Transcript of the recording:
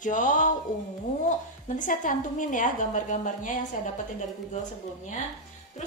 Hijau, ungu. Nanti saya cantumin ya gambar-gambarnya yang saya dapetin dari Google sebelumnya. Terus